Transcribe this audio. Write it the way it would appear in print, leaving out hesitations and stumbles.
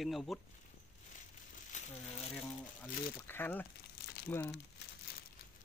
អាវុធ រៀងលឿប្រខាន់ បាទ។